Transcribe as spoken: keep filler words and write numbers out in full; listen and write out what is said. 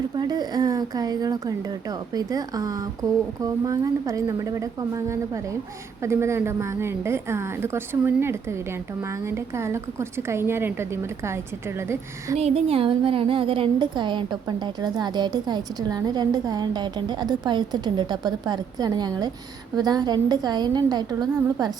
ഒരുപാട് കായകളൊക്കെ ഉണ്ട് കേട്ടോ. അപ്പോൾ ഇത് കോ കോമാങ്ങ എന്ന് പറയും, നമ്മുടെ ഇവിടെ കോമാങ്ങ എന്ന് പറയും. അപ്പോൾ അതിന്മേൽ കണ്ടോ മാങ്ങ ഉണ്ട്. ഇത് കുറച്ച് മുന്നേ എടുത്ത വീഡിയോ ആണ് കേട്ടോ. മാങ്ങേന്റെ കാലൊക്കെ കുറച്ച് കഴിഞ്ഞാലാണ് കേട്ടോ ഇതിന്മേൽ കായ്ച്ചിട്ടുള്ളത്. പിന്നെ ഇത് ഞാവൽമരാണ്. ആകെ രണ്ട് കായാണ് കേട്ടോ ഇപ്പം ഉണ്ടായിട്ടുള്ളത്. ആദ്യമായിട്ട് കായ്ച്ചിട്ടുള്ളതാണ്. രണ്ട് കായ ഉണ്ടായിട്ടുണ്ട്. അത് പഴുത്തിട്ടുണ്ട് കേട്ടോ. അപ്പോൾ അത് പറിക്കുകയാണ് ഞങ്ങൾ. അപ്പോൾ ഇതാ രണ്ട് കായ തന്നെ ഉണ്ടായിട്ടുള്ളത് നമ്മൾ പറിച്ച്.